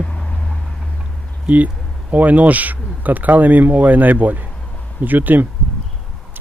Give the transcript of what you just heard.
I ovaj nož kad kalemim, ovaj je najbolji. Međutim,